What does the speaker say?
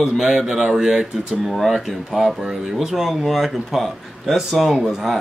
Was mad that I reacted to Moroccan Pop earlier. What's wrong with Moroccan Pop? That song was hot.